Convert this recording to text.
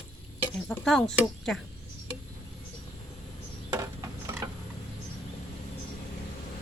ให้ฟักทองสุกจ้ะ